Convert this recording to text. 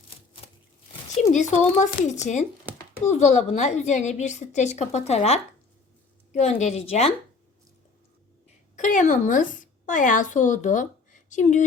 Şimdi soğuması için buzdolabına üzerine bir streç kapatarak göndereceğim. Kremamız bayağı soğudu. Şimdi